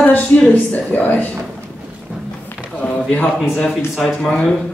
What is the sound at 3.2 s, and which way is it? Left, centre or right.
Speech, centre.